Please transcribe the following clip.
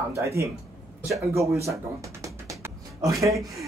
仔添，好似 Uncle Wilson 咁。OK。